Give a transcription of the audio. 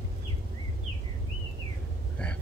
네.